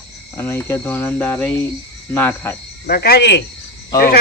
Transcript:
અને કે ધોનંદારે ના ખાય. બકાજી.